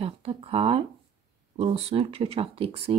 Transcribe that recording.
Altı K vurulsun kök altı x-in.